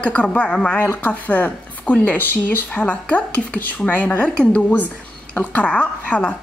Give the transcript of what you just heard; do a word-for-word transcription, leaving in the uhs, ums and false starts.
هكاك ربع معالقه في, في كل عشيش بحال هكا. كيف كتشوفوا معايا أنا غير كندوز القرعة بحال هكا.